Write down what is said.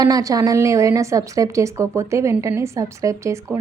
నా ఛానల్ని ఎవరైనా సబ్స్క్రైబ్ చేసుకోకపోతే వెంటనే సబ్స్క్రైబ్ చేసుకోండి.